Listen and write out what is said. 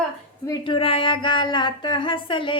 विठुराया गालात हसले.